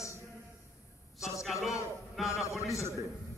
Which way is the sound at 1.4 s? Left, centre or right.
Centre.